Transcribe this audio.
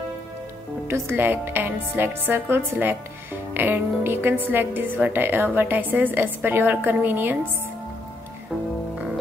To select and select circle select, and you can select these vertices as per your convenience.